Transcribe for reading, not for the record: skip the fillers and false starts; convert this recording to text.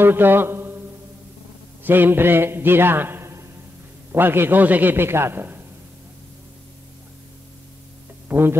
Sempre dirà qualche cosa che è peccato. Punto.